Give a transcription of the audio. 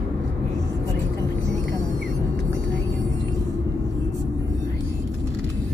Por ahí está la clínica Don Rato me traía.